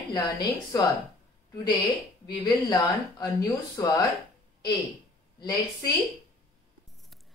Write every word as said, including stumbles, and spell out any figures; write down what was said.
Learning Swar. Today we will learn a new swar A. Let's see.